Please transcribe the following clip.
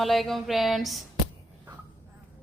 আলাইকুম ফ্রেন্ডস।